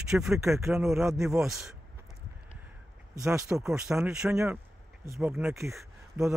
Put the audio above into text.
Čiflika je krenuo radni voz. Zastao Koštaničenja zbog nekih dodatnih.